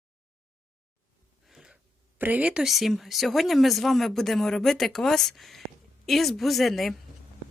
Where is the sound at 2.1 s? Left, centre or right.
Right.